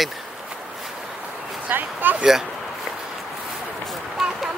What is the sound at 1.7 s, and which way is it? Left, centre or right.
Speech, right.